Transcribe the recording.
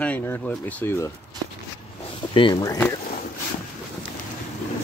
Container. Let me see the camera here.